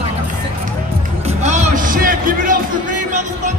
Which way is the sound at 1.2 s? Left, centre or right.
Right.